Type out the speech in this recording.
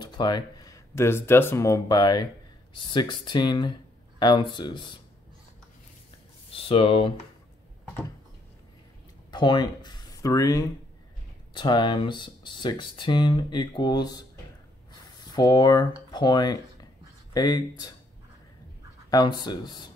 Multiply this decimal by 16 ounces. So 0.3 times 16 equals 4.8 ounces.